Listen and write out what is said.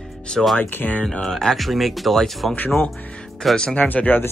so I can actually make the lights functional, because sometimes I drive this